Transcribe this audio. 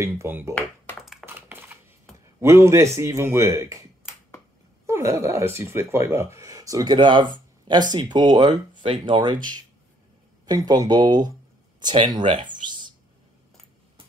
Ping pong ball. Will this even work? Oh no, that actually flipped quite well. So we could have FC Porto, fake Norwich, ping pong ball, 10 refs.